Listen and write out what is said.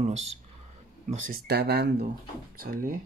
Nos está dando, ¿sale?